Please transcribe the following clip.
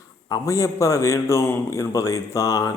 அமையப்பெற வேண்டும் என்பதைத்தான்.